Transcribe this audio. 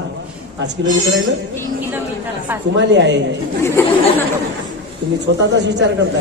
5 kilometre आहे ना? 3 kilometre. तुम्हाला आहे, तुम्ही स्वतःचाच विचार करताय.